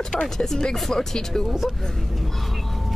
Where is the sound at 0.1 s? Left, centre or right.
Left.